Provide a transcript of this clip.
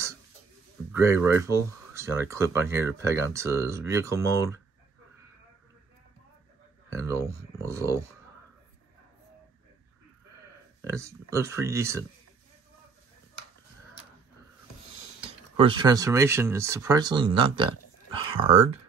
Gray rifle. It's got a clip on here to peg onto his vehicle mode. Handle, muzzle. It looks pretty decent. For his transformation, it's surprisingly not that hard.